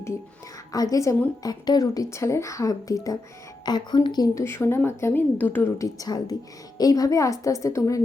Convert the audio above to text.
দিই। আগে যেমন একটা রুটির ছালের হাফ দিতাম, এখন কিন্তু সোনামাকে আমি দুটো রুটির ছাল দিই। এইভাবে আস্তে আস্তে তোমরা।